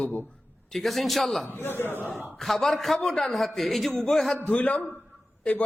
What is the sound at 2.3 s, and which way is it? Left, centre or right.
A man's voice, centre.